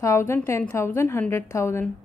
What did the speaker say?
1000, 10,000, 100,000.